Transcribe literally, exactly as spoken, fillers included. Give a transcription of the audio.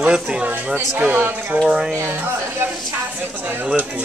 Lithium, that's good. Chlorine and lithium.